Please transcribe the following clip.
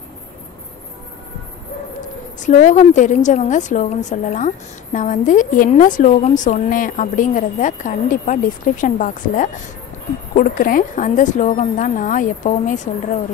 ஸ்லோகம் தெரிஞ்சவங்க ஸ்லோகம் சொல்லலாம். நான் என்ன ஸ்லோகம் சொன்னேன் அப்படிங்கிறத கண்டிப்பாக டிஸ்கிரிப்ஷன் பாக்ஸில் கொடுக்குறேன். அந்த ஸ்லோகம் தான் நான் எப்போவுமே சொல்கிற ஒரு